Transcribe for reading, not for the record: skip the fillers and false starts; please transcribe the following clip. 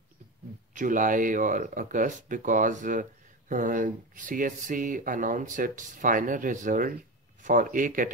July or August, because CSE announced its final result for A category.